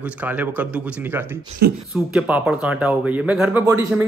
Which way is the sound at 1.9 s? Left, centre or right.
Centre.